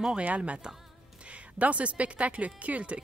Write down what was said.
Montréal Matin. Dans ce spectacle culte